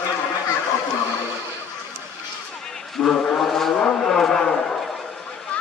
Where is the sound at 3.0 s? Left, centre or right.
Left.